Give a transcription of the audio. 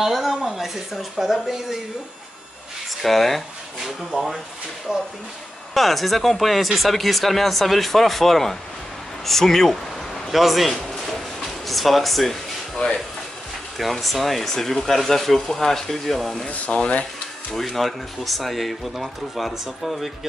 Nada não, mano, mas vocês estão de parabéns aí, viu? Esse cara é muito bom, né? Ficou top, hein? Mano, vocês acompanham aí, vocês sabem que riscaram minha Saveiro de fora a fora, mano. Sumiu. Joãozinho, preciso falar com você. Oi. Tem uma missão aí. Você viu que o cara desafiou pro racha aquele dia lá, né? Som, né? Hoje, na hora que nós for sair aí, eu vou dar uma truvada só pra ver o que que